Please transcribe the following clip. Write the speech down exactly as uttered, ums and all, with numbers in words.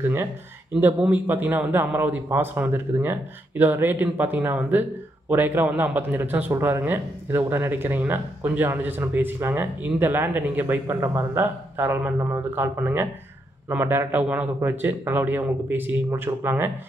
இருக்குங்க. இந்த பூமிக்கு பார்த்தீங்கன்னா வந்து அமராவதி பாசனம் வந்து இருக்குதுங்க. இதோட ரேட்டுன்னு பார்த்தீங்கன்னா வந்து ஒரு ஏக்கரா வந்து ஐம்பத்தஞ்சு லட்சம் சொல்கிறாருங்க. இதை உடனடிக்கிறீங்கன்னா கொஞ்சம் அனுசரிச்சு பேசிக்கலாங்க. இந்த லேண்டை நீங்கள் பை பண்ணுற மாதிரி இருந்தால் தாராளமாக நம்ம வந்து கால் பண்ணுங்கள். நம்ம டேரெக்டாக ஓனருக்கு வச்சு நல்லபடியாக உங்களுக்கு பேசி முடிச்சு கொடுக்கலாங்க.